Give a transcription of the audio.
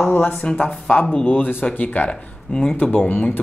Fala se não tá fabuloso isso aqui, cara. Muito bom, muito.